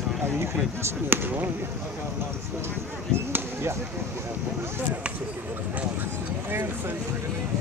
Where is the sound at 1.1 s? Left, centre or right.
Right.